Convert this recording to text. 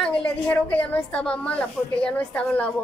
Y le dijeron que ella no estaba mala porque ella no estaba en la